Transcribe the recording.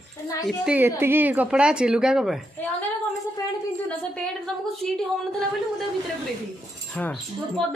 ଏତିକି କପଡ଼ା ଅଛି, ଲୁଗା କପଡ଼ା। ଏ ଅନେକ, ତମେ ସେ ପ୍ୟାଣ୍ଟ ପିନ୍ଧୁନ, ସେ ପ୍ୟାଣ୍ଟ ତମକୁ ସିଟ୍ ହଉନଥିଲା ବୋଲି ମୁଁ ତା ଭିତରେ ପୁରେଇଥିଲି। ହଁ। ପଦା।